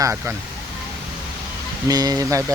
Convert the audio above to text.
าศก่อน มีนายแบบ